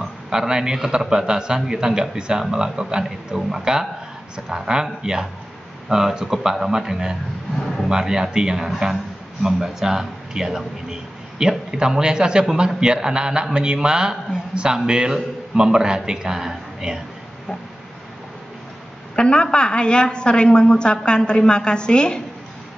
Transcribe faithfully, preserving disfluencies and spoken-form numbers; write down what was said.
Karena ini keterbatasan, kita nggak bisa melakukan itu. Maka sekarang ya cukup Pak Roma dengan Bu Maryati yang akan membaca dialog ini. Yuk, kita mulai saja Bu Mar, biar anak-anak menyimak ya. Sambil memperhatikan. Ya. Kenapa ayah sering mengucapkan terima kasih?